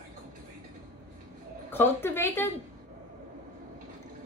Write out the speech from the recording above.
Cultivated?